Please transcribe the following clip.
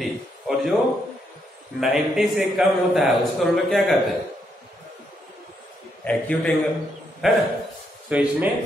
और जो 90 से कम होता है उसको हम लोग क्या कहते हैं? एक्यूट एंगल, है ना। तो इसमें।